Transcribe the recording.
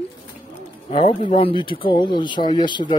I hope it won't be too cold, as I saw yesterday.